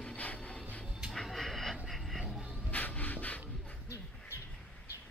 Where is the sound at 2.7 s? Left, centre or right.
Left.